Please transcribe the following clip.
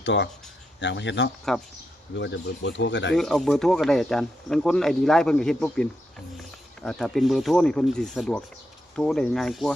ต่ออยากมาเฮ็ดเนาะ ครับ หรือว่าจะเบอร์โทรก็ได้ หรือเอาเบอร์โทรก็ได้อาจารย์บางคน ID LINE เพิ่นก็เฮ็ดบ่เป็น ถ้าเป็นเบอร์โทรนี่เพิ่นสิสะดวกโทรได้ง่ายกว่า